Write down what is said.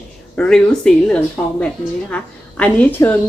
ริ้วสีเหลืองทองแบบนี้นะคะ อันนี้เชิง